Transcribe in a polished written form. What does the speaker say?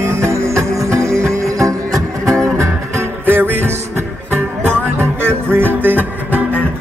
There is one everything.